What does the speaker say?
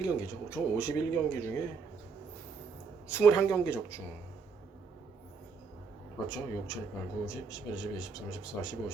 51경기죠. 총 51경기 중에 21경기 적중. 맞죠? 6, 7, 8, 9, 10, 11, 12, 13, 14, 15,